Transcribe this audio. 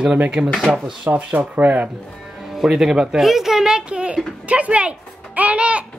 He's going to make himself a soft shell crab. What do you think about that? He's going to make it touch me and it.